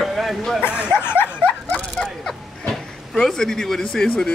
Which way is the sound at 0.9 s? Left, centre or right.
Left.